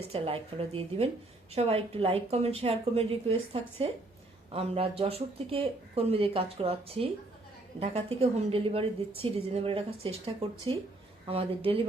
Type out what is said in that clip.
Like follow দিয়ে দিবেন। সবাই একটু like, comment, share করবেন, রিকোয়েস্ট থাকছে। আমরা যশোর থেকে কর্মীদের কাজ করাচ্ছি, ঢাকা থেকে হোম ডেলিভারি দিচ্ছি, রিজনেবল রাখার চেষ্টা করছি। আমাদের ডেলিভারি।